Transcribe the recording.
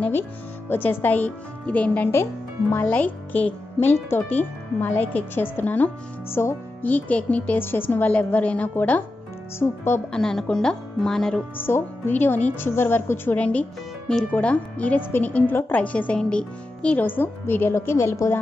అనేవి వచ్చేస్తాయి. ఇదేంటంటే మలై కేక్, మిల్క్ తోటి మలై కేక్ చేస్తున్నాను. సో ఈ కేక్ని టేస్ట్ చేసిన వాళ్ళు ఎవరైనా కూడా సూపర్బ్ అని అనకుండా మానరు. సో వీడియోని చివరి వరకు చూడండి. మీరు కూడా ఈ రెసిపీని ఇంట్లో ట్రై చేసేయండి. ఈరోజు వీడియోలోకి వెళ్ళిపోదాం.